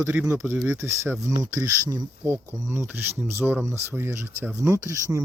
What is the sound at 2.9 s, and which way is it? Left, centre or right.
Speech, right.